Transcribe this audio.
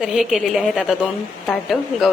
तर हे केलेले आहेत आता दोन ताटं.